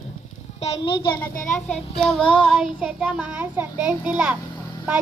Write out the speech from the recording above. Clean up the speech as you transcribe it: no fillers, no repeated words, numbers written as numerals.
त्यांनी जनतेला सत्य व अहिंसेचा महान संदेश दिला.